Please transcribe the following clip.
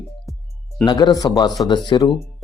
ನಗರಸಭಾ ಸದಸ್ಯರು.